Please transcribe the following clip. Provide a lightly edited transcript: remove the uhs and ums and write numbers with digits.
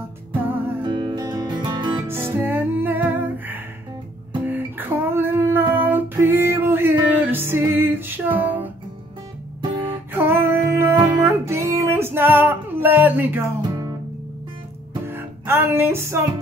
To die. Standing there, calling all the people here to see the show. Calling all my demons now, let me go. I need something.